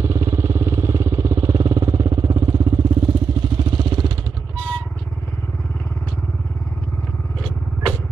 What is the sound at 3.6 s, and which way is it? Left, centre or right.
Vehicle, right.